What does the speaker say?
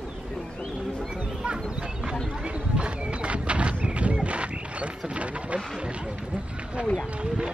Oh ja.